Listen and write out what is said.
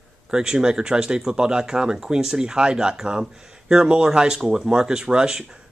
Craig Shoemaker, TriStateFootball.com and QueenCityHigh.com, here at Moeller High School with Marcus Rush.